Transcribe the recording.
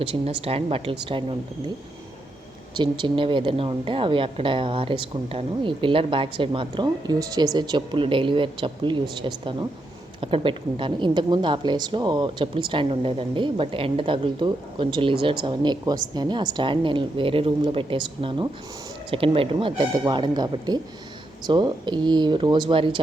చిన్న స్టాండ్, బట్టల స్టాండ్ ఉంటుంది. చిన్న చిన్నవి ఏదైనా ఉంటే అవి అక్కడ ఆరేసుకుంటాను. ఈ pillar back side మాత్రం యూస్ చేసే చెప్పులు, డైలీ వేర్ చెప్పులు యూస్ చేస్తాను, అక్కడ పెట్టుకుంటాను. ఇంతకుముందు ఆ ప్లేస్లో చెప్పుల స్టాండ్ ఉండేదండి. బట్ ఎండ తగులుతూ కొంచెం లిజర్డ్స్ అవన్నీ ఎక్కువ వస్తున్నాయని ఆ స్టాండ్ నేను వేరే రూమ్లో పెట్టేసుకున్నాను. సెకండ్ బెడ్రూమ్ అది పెద్దగా వాడం కాబట్టి. సో ఈ రోజువారీ.